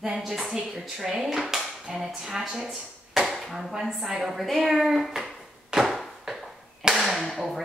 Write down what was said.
Then just take your tray and attach it on one side over there and then over.